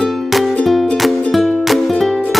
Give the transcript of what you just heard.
(no speech)